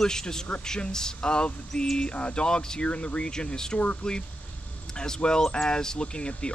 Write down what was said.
English descriptions of the dogs here in the region historically, as well as looking at the